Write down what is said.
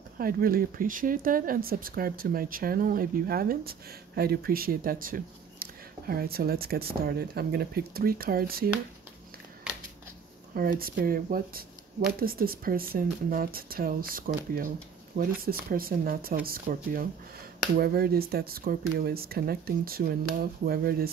I'd really appreciate that. And subscribe to my channel if you haven't. I'd appreciate that too. All right, so let's get started. I'm going to pick three cards here. All right, Spirit, what does this person not tell Scorpio? What does this person not tell Scorpio? Whoever it is that Scorpio is connecting to in love, whoever it is